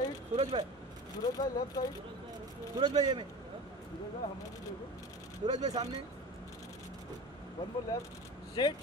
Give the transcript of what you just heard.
सूरज भाई, सूरज भाई left side, सूरज भाई ये में, सूरज भाई हमें भी देखो, सूरज भाई सामने, one more left. Straight.